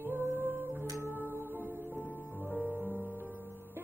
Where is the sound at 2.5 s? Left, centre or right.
Left.